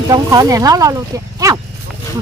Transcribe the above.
Rau qhov niam hlob lo lus tias.